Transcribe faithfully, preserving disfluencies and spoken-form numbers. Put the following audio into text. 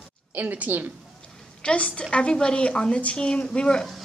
In the team? Just everybody on the team. We were.